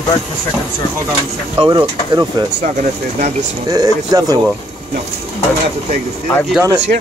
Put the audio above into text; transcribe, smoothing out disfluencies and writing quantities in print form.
Back for a second, sir. Hold on a second. Oh, it'll fit. It's not going to fit. Not this one. It definitely will. No, I'm going to have to take this. Did I give you this here?